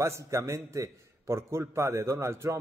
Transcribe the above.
Básicamente por culpa de Donald Trump.